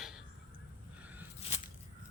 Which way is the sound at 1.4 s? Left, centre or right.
Left.